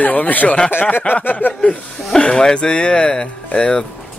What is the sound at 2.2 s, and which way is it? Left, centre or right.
Speech, left.